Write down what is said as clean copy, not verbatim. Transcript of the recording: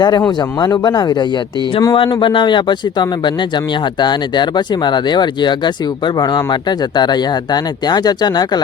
ત્યારે હું જમવાનું બનાવી રહી હતી. જમવાનું બનાવ્યા પછી તો અમે બંને જમ્યા હતા અને ત્યાર પછી મારા દેવરજી અગાસી ઉપર ભણવા માટે જતા રહ્યા હતા અને ત્યાં જ અચાનક.